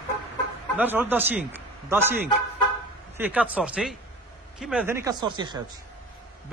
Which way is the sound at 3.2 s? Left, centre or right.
Centre.